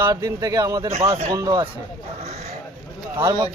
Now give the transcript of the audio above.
4 দিন থেকে আমাদের বাস বন্ধ আছে। তার মধ্যে।